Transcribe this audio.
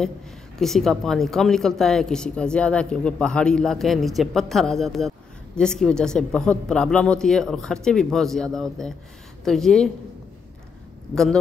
किसी का पानी कम निकलता है, किसी का ज़्यादा, क्योंकि पहाड़ी इलाके हैं, नीचे पत्थर आ जाता है, जिसकी वजह से बहुत प्रॉब्लम होती है और ख़र्चे भी बहुत ज़्यादा होते हैं। तो ये गंदम।